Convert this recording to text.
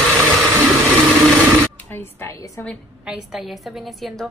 Ahí está, y esa viene siendo.